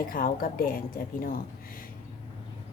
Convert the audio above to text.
ขาวกับแดงจ้ะพี่น้อง